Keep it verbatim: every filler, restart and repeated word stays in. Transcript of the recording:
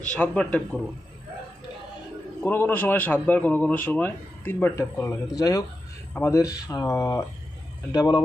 সাতবার ট্যাপ করব। কোনো কোনো সময় সাতবার, কোনো কোনো সময় তিনবার ট্যাপ করা লাগে। তো যাই হোক, আমাদের ডেভেলপার।